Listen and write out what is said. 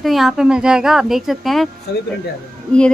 तो यहाँ पे मिल जाएगा, आप देख सकते हैं। सभी प्रिंट आ जाएंगे। ये।